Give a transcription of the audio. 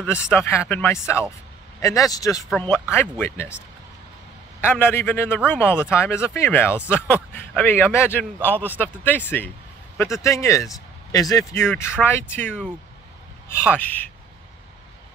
This stuff happen myself. And that's just from what I've witnessed. I'm not even in the room all the time as a female. So, I mean, imagine all the stuff that they see. But the thing is if you try to hush